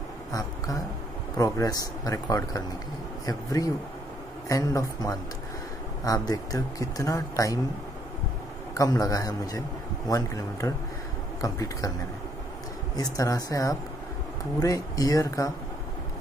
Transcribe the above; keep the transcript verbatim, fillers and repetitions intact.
आपका progress record करने के लिए। Every end of month आप देखते हो कितना टाइम कम लगा है मुझे one kilometre complete करने में। इस तरह से आप पूरे ईयर का।